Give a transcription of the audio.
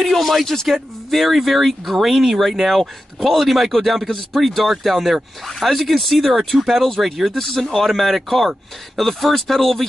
Video might just get very, very grainy right now. The quality might go down because it's pretty dark down there. As you can see, there are two pedals right here. This is an automatic car. Now, the first pedal over